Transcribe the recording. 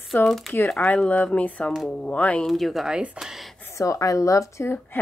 So cute. I love me some wine, you guys. So I love to